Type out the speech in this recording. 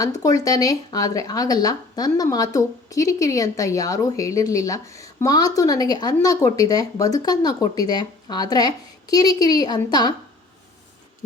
ಅಂದ್ಕೊಳ್ತೇನೆ, ಆದರೆ ಆಗಲ್ಲ. ನನ್ನ ಮಾತು ಕಿರಿಕಿರಿ ಅಂತ ಯಾರೂ ಹೇಳಿರಲಿಲ್ಲ. ಮಾತು ನನಗೆ ಅನ್ನ ಕೊಟ್ಟಿದೆ, ಬದುಕನ್ನು ಕೊಟ್ಟಿದೆ, ಆದರೆ ಕಿರಿಕಿರಿ ಅಂತ.